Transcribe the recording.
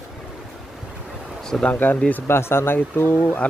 Sedangkan di sebelah sana itu